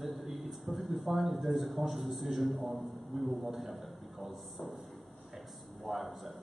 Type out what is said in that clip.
It's perfectly fine if there is a conscious decision on we will not have that because X, Y, or Z.